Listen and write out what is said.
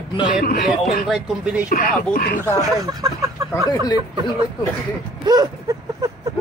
Left and right combination na abutin mo sa akin. Left and right combination.